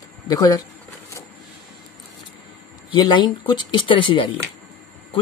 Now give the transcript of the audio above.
देखो इधर, ये लाइन कुछ इस तरह से जा रही है।